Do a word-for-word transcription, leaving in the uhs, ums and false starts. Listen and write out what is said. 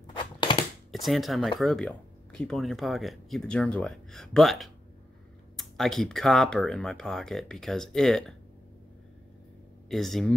It's antimicrobial. Keep one in your pocket. Keep the germs away. But I keep copper in my pocket because it is the